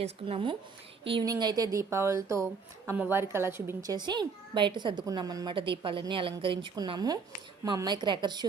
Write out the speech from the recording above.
చేసుకున్నాము. ఈవినింగ్ అయితే దీపావళితో అమ్మవారికి అలా చూపించేసి బయట సర్దుకున్నాం అనమాట. దీపాలన్నీ అలంకరించుకున్నాము. మా అమ్మాయి క్రాకర్స్.